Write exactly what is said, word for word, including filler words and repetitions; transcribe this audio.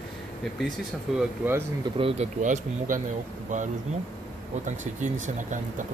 Επίσης, αυτό το τατουάζ είναι το πρώτο τατουάζ που μου έκανε ο κουμπάρος μου όταν ξεκίνησε να κάνει τα